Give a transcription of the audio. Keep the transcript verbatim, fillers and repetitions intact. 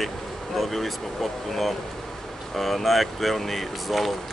Dobili smo potpuno najaktuelniji Zoloft.